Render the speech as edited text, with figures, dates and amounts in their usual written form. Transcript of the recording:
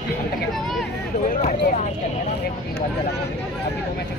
अभी 2 मैच।